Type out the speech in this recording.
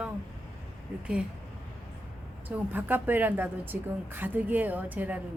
이렇게 조금 바깥 베란다도 지금 가득이에요. 제라늄.